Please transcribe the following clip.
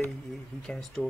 He can store.